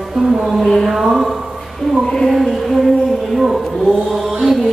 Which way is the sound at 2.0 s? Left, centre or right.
Centre.